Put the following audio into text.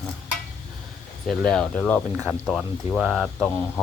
เสร็จแล้วเดี๋ยวรอเป็นขั้นตอนที่ว่าต้อง